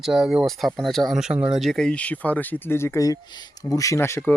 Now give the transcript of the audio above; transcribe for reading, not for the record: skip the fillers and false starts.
व्यवस्थापनाच्या अनुषंगानं जे काही शिफारशीतले जे काही बुरशीनाशकं.